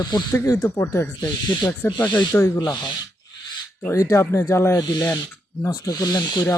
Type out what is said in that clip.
প্রত্যেকেই তো ট্যাক্স দেয়, সেই ট্যাক্সের টাকাই তো এইগুলা হয়। তো এটা আপনি জ্বালায় দিলেন, নষ্ট করলেন কইরা।